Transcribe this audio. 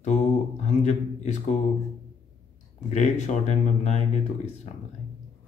तो हम जब इसको Greg short hand में बनाएंगे तो इस तरह बनाएंगे।